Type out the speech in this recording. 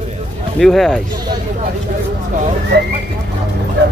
R$1.000.